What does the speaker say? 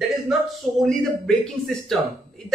That is not solely the braking system.